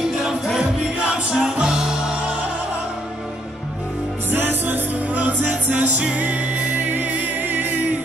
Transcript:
და მთები გავშალო მზეს ვესტუმრო ცეცაში.